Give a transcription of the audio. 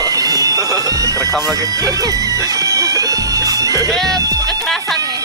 Rekam lagi. Kekerasan nih.